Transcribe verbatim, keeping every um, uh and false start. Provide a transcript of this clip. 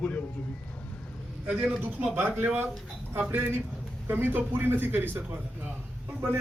રહેવું જોઈએ. આજે એના દુઃખમાં ભાગ લેવા આપણે એની કમી તો પૂરી નથી કરી શકવાના, પણ બને.